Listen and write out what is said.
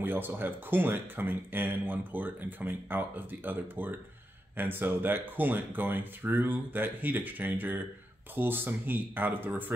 We also have coolant coming in one port and coming out of the other port. And so that coolant going through that heat exchanger pulls some heat out of the